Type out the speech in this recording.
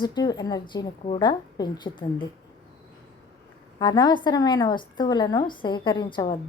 Positive ఎనర్జీని కూడా పెంచుతుంది. అనవసరమైన వస్తువులను సేకరించవద్దు.